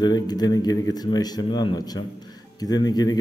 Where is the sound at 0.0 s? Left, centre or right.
Centre.